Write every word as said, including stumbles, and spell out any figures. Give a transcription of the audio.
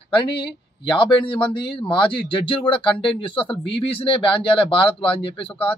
కానీ యాభై ఎనిమిది మంది మాజీ జడ్జిలు కూడా కంటైన్ చేస్తూ అసలు బీబీసీనే బ్యాన్ చేయాలి భారత్లో అని చెప్పేసి ఒక.